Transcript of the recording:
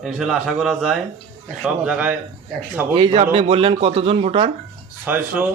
ইনশাল্লাহ আশা করা যায় সব জায়গায় সাপোর্ট। এই যে আপনি বললেন কতজন ভোটার? 600।